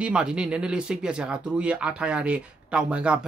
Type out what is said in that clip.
မှာဒီနေ့နည်းနည်းလေးစိတ်ပျက်စရာကသူတို့ရဲ့အားထားရတဲ့တောင်ပံက